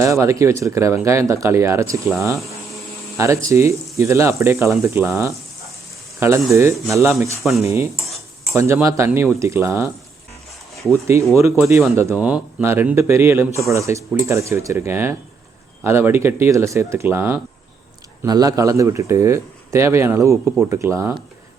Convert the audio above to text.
வதக்கி வச்சுருக்கிற வெங்காயம் தக்காளியை அரைச்சிக்கலாம். அரைச்சி இதில் அப்படியே கலந்துக்கலாம். கலந்து நல்லா மிக்ஸ் பண்ணி கொஞ்சமாக தண்ணி ஊற்றிக்கலாம். ஊற்றி ஒரு கொதி வந்ததும் நான் 2 பெரிய எலுமிச்சப்பழ சைஸ் புளி கரைச்சி வச்சுருக்கேன். அதை வடிகட்டி இதில் சேர்த்துக்கலாம். நல்லா கலந்து விட்டுட்டு தேவையான அளவு உப்பு போட்டுக்கலாம்.